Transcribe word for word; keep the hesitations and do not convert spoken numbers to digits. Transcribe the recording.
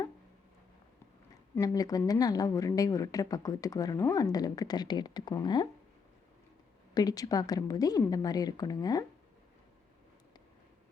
நம்மளுக்கு வந்து நல்லா உருண்டை உருட்டுற பக்குவத்துக்கு வரணும். அந்தளவுக்கு திரட்டி எடுத்துக்கோங்க. பிடிச்சு பார்க்குறம்போது இந்த மாதிரி இருக்கணுங்க.